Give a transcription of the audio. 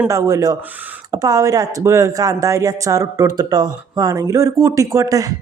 ഉണ്ടാവുമല്ലോ. അപ്പോൾ ആ ഒരു കാന്താരി അച്ചാർ ഇട്ട് കൊടുത്തിട്ടോ, വേണമെങ്കിൽ ഒരു കൂട്ടിക്കോട്ടെ.